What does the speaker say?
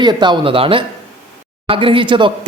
എത്താവുന്നതാണ്. ആഗ്രഹിച്ചതൊക്കെ.